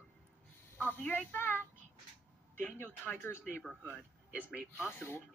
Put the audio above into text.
I'll be right back. Daniel Tiger's Neighborhood is made possible.